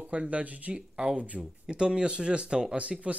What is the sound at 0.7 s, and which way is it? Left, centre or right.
Speech, right.